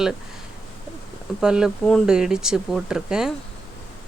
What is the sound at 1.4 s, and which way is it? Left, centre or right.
A woman's voice, centre.